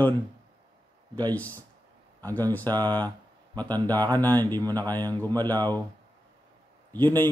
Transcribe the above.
Guys, hanggang sa matanda ka na, hindi mo na kayang gumalaw. Yun na yung